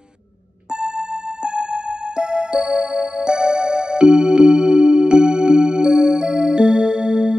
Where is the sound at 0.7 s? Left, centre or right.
Right.